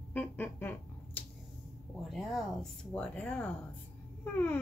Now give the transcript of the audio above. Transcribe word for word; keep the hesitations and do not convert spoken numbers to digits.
Mm-mm-mm. What else? What else? Hmm.